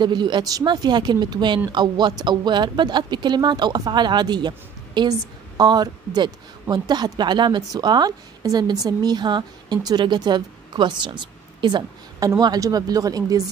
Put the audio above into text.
WH، ما فيها كلمة when أو what أو where، بدأت بكلمات أو أفعال عادية is، are، did، وانتهت بعلامة سؤال، إذا بنسميها interrogative questions. إذا أنواع الجمل باللغة الإنجليزية.